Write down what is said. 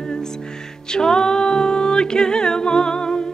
Çal keman.